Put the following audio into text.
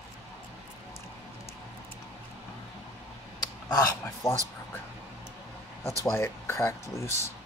Ah, my floss broke. That's why it cracked loose.